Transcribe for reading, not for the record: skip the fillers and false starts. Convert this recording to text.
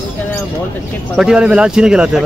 बहुत अच्छे पट्टी वाले में लाल चीने कहलाते हैं।